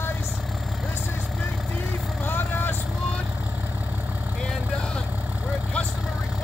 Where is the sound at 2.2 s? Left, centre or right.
Left.